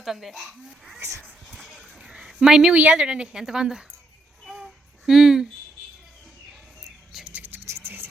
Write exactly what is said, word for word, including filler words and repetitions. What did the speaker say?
మా ఇమ్మి ఉయ్యాలి చూడండి ఎంత బాగుందో. ఉమ్.